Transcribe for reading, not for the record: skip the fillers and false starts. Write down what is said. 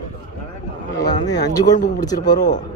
வந்து 5 குழம்புக்கு பிடிச்சிருப்பாரோ?